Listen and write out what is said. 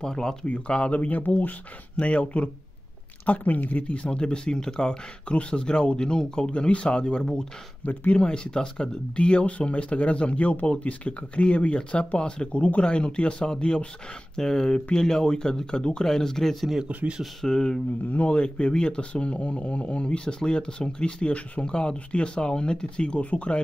Par Latviju, kāda viņa būs, ne jau tur akmeņi kritīs no debesīm, tā kā krustas graudi, nu, kaut gan visādi var būt, bet pirmais ir tas, kad Dievs, un mēs tagad redzam ģeopolitiski, ka Krievija cepās, re, kur Ukrainu tiesā Dievs pieļauj, kad Ukrainas grēciniekus visus noliek pie vietas un visas lietas un kristiešus un kādus tiesā un neticīgos Ukrainu.